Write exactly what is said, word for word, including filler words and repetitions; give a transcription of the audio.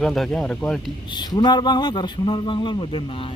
দেখো camera quality. সোনার বাংলা তার সোনার বাংলার মধ্যে নাই।